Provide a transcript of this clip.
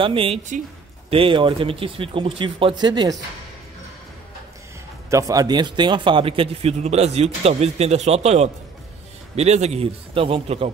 Teoricamente, esse filtro de combustível pode ser Denso. Então, a Denso tem uma fábrica de filtro no Brasil que talvez entenda só a Toyota. Beleza, guerreiros? Então vamos trocar o